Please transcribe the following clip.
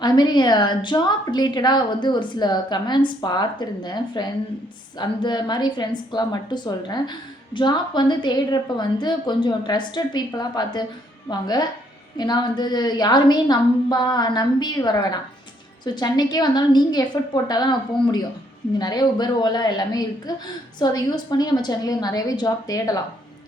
அதுமாரி ஜாப் ரிலேட்டடாக வந்து ஒரு சில கமெண்ட்ஸ் பார்த்துருந்தேன். ஃப்ரெண்ட்ஸ், அந்த மாதிரி ஃப்ரெண்ட்ஸ்க்கெலாம் மட்டும் சொல்கிறேன். ஜாப் வந்து தேடுறப்ப வந்து கொஞ்சம் ட்ரஸ்டட் பீப்புளாக பார்த்து வாங்க. ஏன்னா வந்து யாருமே நம்பி வர வேணாம். ஸோ சென்னைக்கே வந்தாலும் நீங்கள் எஃபர்ட் போட்டால் தான் நம்ம போக முடியும். இங்கே நிறைய உபர், ஓலா எல்லாமே இருக்குது. ஸோ அதை யூஸ் பண்ணி நம்ம சென்னையில் நிறையவே ஜாப் தேடலாம்.